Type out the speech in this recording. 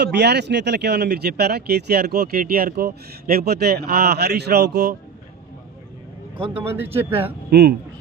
BRS నేతలకు ఏమన్నా మీరు చెప్పారా? కేసీఆర్కో, కేటీఆర్కో, లేకపోతే ఆ హరీష్ రావుకో? కొంతమందికి చెప్పా.